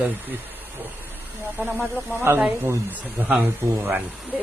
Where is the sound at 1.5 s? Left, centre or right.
Right.